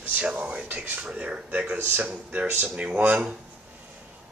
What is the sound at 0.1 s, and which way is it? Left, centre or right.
Speech, right.